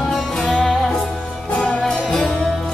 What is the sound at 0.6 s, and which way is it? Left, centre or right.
Music, centre.